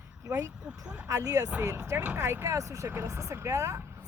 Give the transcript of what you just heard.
किंवा ही कुठून आली असेल, तिच्याकडे काय काय असू शकेल, असं सगळ्या.